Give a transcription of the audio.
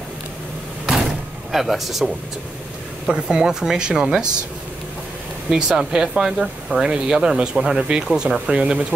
At Lexus of Wilmington. Looking for more information on this Nissan Pathfinder or any of the other almost 100 vehicles in our pre-owned inventory?